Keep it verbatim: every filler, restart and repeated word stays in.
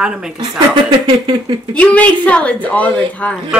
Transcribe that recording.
How to make a salad. You make salads all the time.